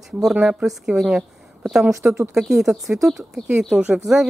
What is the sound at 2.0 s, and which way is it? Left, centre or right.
Speech, right.